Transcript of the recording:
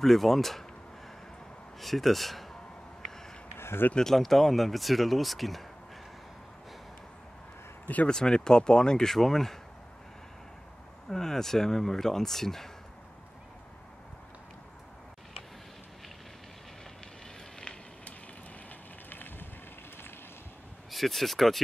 Wand. Seht das? Wird nicht lang dauern, dann wird es wieder losgehen. Ich habe jetzt meine paar Bahnen geschwommen. Jetzt werden wir mal wieder anziehen. Ich sitze jetzt gerade hier.